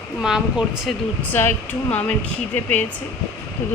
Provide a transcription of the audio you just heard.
মাম করছে দুধ চা, একটু মামের খিদে পেয়েছে তো।